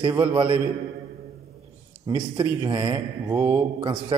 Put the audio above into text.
Civil वाले मिस्त्री जो हैं वो।